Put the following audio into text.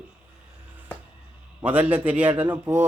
முதல்ல தெரியாட்டனும் போ.